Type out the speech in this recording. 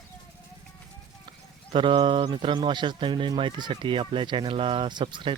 तर मित्रांनो, अशाच नवीन नवीन माहितीसाठी आपल्या चॅनलला सबस्क्राईब.